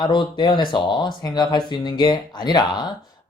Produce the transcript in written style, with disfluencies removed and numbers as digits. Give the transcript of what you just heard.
따로 떼어내서 생각할 수 있는 게 아니라.